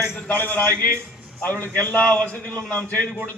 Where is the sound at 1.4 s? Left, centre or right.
Left.